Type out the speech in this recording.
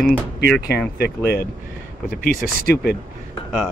Beer can thick lid with a piece of stupid